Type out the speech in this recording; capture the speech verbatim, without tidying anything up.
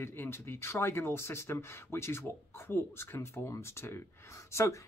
Into the trigonal system, which is what quartz conforms to. So